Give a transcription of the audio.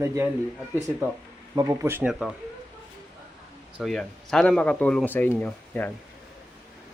Na jelly. At least ito, mapupush niya to. So yan. Sana makatulong sa inyo. Yan.